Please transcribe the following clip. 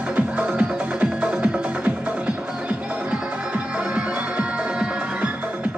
(no speech)